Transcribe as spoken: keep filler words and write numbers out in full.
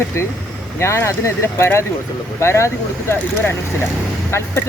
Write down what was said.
ഞാൻ അതിനെതിരെ പരാതി കൊടുത്തു. പരാതി കൊടുത്തിട്ട് ഇതുവരെ അന്വേഷിച്ചില്ല. കൽപ്പറ്റ.